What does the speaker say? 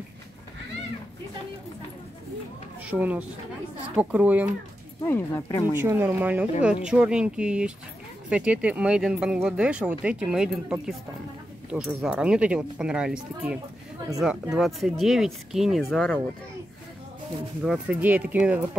Что у нас с покроем? Ну, я не знаю, прямые. Ничего, нормально. Вот это черненькие есть. Кстати, это Made in Bangladesh, а вот эти Made in Pakistan. Тоже Zara. Мне вот эти вот понравились такие. За 29 скини Zara вот. 29 такими.